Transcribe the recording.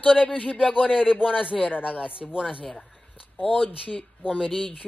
Tutti gli amici bianconeri, buonasera ragazzi, buonasera. Oggi pomeriggio.